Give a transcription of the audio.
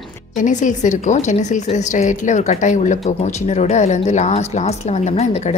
Chennai silks இருக்கும். Chennai silks ஸ்ட்ரேட்டில் ஒரு கட்டாயம் உள்ளே போகும், சின்ன ரோடு. அதில் வந்து லாஸ்ட்டில் வந்தோம்னா இந்த கடை.